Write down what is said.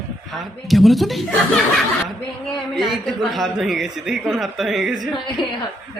क्या बोला तूने? ভেঙে আমি এই দেখুন হাত ভেঙে গেছে, দেখি কোন হাতটা ভেঙে গেছে।